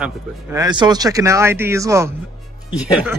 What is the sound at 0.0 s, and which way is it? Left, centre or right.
Speech, centre.